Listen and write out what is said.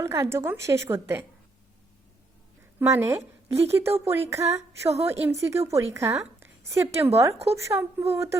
কার্যক্রম শেষ করতে, মানে লিখিত পরীক্ষা সহ এমসিকিউ পরীক্ষা সেপ্টেম্বর খুব সম্ভবত।